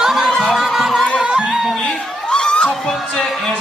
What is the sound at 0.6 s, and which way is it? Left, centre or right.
Music, centre.